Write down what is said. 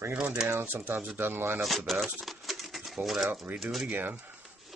Bring it on down. Sometimes it doesn't line up the best. Just pull it out and redo it again.